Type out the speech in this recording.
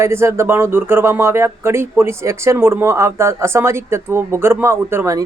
કાયદેસર દબાણો દૂર કરવામાં આવ્યા. કડી પોલીસ એક્શન મોડમાં આવતા અસામાજિક તત્વો ભૂગર્ભમાં ઉતરવાની.